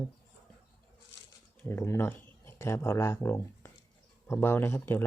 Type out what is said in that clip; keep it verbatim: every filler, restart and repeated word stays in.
หลุมหน่อยนะครับ เอารากลง เบาๆนะครับเดี๋ยว